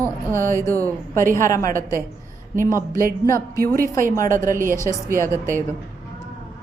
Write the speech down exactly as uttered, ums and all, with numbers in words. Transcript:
ಇದು ಪರಿಹಾರ ಮಾಡುತ್ತೆ. ನಿಮ್ಮ ಬ್ಲಡ್ನ ಪ್ಯೂರಿಫೈ ಮಾಡೋದ್ರಲ್ಲಿ ಯಶಸ್ವಿಯಾಗುತ್ತೆ ಇದು.